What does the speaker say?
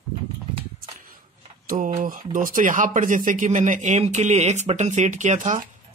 तो दोस्तों यहाँ पर जैसे कि मैंने एम के लिए x button set किया था।